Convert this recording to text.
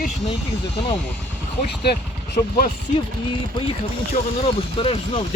На яких зекономив. Хочете, щоб вас сів і поїхав, і нічого не робиш, береш знов.